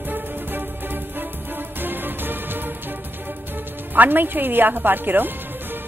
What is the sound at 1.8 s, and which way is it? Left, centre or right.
Music, right.